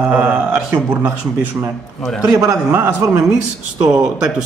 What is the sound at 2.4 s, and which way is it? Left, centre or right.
Speech, right.